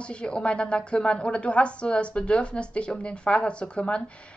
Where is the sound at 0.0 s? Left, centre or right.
Left.